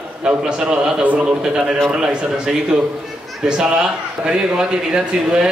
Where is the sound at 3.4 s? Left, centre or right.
Centre.